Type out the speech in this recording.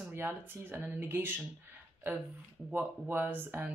Realities and a negation of what was and